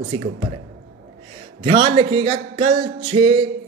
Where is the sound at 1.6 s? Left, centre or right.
Right.